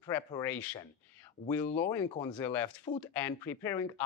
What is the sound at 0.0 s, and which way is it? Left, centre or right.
Speech, centre.